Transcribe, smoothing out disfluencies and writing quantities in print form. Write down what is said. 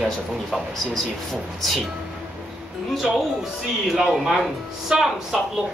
順風以發為先師扶持。五祖是流氓，36。